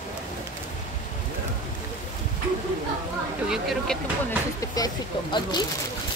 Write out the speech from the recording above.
Yo quiero que tú pones este pedacito aquí.